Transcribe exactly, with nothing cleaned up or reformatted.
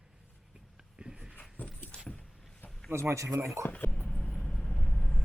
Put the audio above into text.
Нажимай червоненьку.